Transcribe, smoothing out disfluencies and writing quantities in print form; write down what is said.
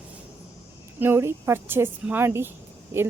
ನೋಡಿ, ಪರ್ಚೇಸ್ ಮಾಡಿ.